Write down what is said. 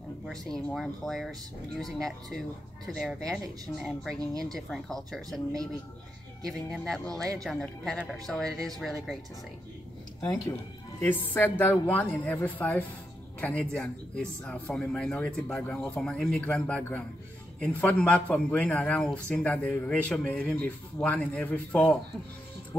We're seeing more employers using that to their advantage and bringing in different cultures and maybe giving them that little edge on their competitor. So it is really great to see. Thank you. It's said that 1 in every 5 Canadian is from a minority background or from an immigrant background. In Fort Mac, from going around, we've seen that the ratio may even be 1 in every 4.